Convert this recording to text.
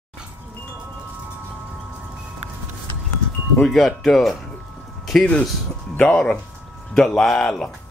We got Keita's daughter, Delilah.